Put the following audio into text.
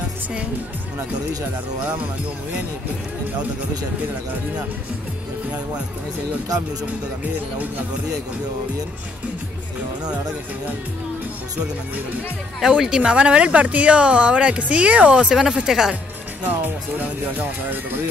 Sí. Una tordilla de la Robadama me anduvo muy bien y después en la otra tordilla de Pera, la Carolina, y al final, bueno, también se dio el cambio, yo justo también en la última corrida y corrió bien. Pero no, la verdad que en general, por suerte me anduvieron bien. La última, ¿van a ver el partido ahora que sigue o se van a festejar? No, seguramente vayamos a ver otro partido.